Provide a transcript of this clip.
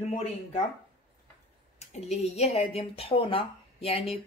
المورينغا اللي هي هذه مطحونه، يعني.